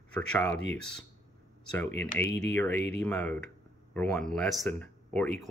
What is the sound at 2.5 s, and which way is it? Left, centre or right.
Speech, centre.